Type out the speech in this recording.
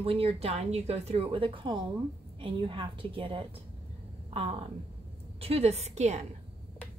When you're done, you go through it with a comb and you have to get it to the skin.